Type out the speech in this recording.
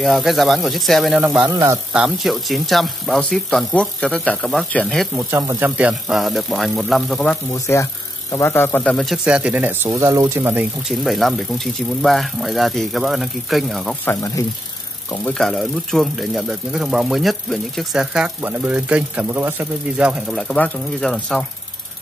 Cái giá bán của chiếc xe bên em đang bán là 8.900.000, bao ship toàn quốc cho tất cả các bác, chuyển hết 100% tiền và được bảo hành 1 năm cho các bác mua xe. Các bác quan tâm đến chiếc xe thì liên hệ số Zalo trên màn hình 0975 709 943. Ngoài ra thì các bác đăng ký kênh ở góc phải màn hình, cộng với cả là ấn nút chuông để nhận được những cái thông báo mới nhất về những chiếc xe khác bọn em đưa lên kênh. Cảm ơn các bác xem hết video, hẹn gặp lại các bác trong những video lần sau.